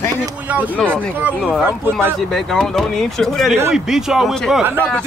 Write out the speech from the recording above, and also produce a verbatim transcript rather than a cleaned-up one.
No, no, I'm putting my shit back on. Don't even trip. Who that is? We beat y'all whip up. I know, but